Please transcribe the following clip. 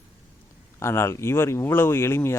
ஆனால் இவர் இவ்வளவு எளிமையாக.